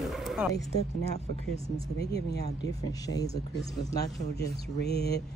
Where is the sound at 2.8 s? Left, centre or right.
Centre.